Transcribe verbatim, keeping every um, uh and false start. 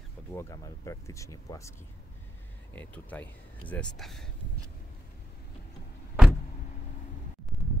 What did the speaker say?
Podłoga, mamy praktycznie płaski tutaj zestaw.